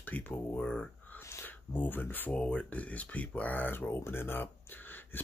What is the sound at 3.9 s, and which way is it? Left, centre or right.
Speech, left.